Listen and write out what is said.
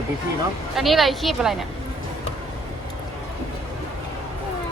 พี่ๆเนาะ อันนี้อะไรคีบอะไรเนี่ย